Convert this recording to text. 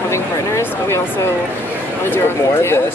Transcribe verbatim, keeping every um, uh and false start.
Having partners, but we also want to do our own thing too. More of this.